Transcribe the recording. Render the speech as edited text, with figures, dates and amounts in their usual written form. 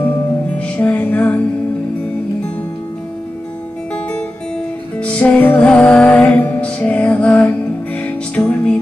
Shine on. Sail on, sail on, stormy.